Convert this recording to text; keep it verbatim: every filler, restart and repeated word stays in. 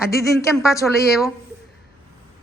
આ દીદીને કેમ પાછો લઈ આવ્યો?